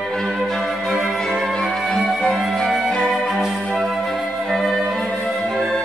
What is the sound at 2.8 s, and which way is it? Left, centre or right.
Music, centre.